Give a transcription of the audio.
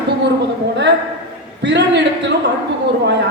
அன்பு கூறுவது போல பிறனிடத்திலும் அன்பு கூறுவாயாக.